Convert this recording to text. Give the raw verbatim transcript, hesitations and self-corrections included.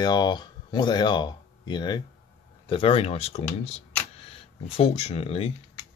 They are what they are, you know. They're very nice coins. Unfortunately,